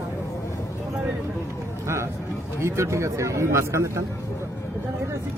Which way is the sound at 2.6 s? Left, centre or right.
Right.